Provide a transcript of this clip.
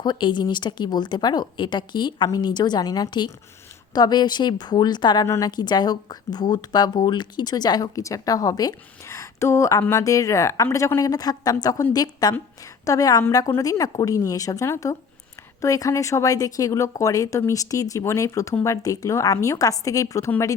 এই জিনিসটা কি বলতে পারো? এটা কি আমি নিজেও জানি না ঠিক, তবে সেই ভুল তাড়ানো নাকি যাই হোক, ভূত বা ভুল কিছু যাই হোক কিছু একটা হবে। তো আমরা যখন এখানে থাকতাম তখন দেখতাম, তবে আমরা কোনো দিন না করিনি এসব, জানো তো। তো এখানে সবাই দেখি এগুলো করে, তো মিষ্টি জীবনে প্রথমবার দেখলো, আমিও কাছ থেকেই প্রথমবারই।